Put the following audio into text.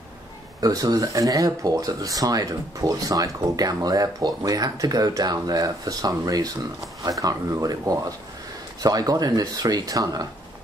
There was an airport at the side of Port Said called Gamel Airport. We had to go down there for some reason. I can't remember what it was. So I got in this 3-tonner.